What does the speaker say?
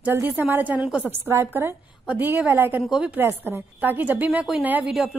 जल्दी से हमारे चैनल को सब्सक्राइब करें और दिए गए बेल आइकन को भी प्रेस करें ताकि जब भी मैं कोई नया वीडियो अपलोड।